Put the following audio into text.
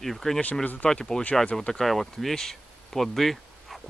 И в конечном результате получается вот такая вот вещь, плоды.